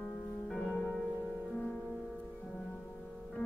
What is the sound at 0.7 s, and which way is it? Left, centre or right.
Music, centre.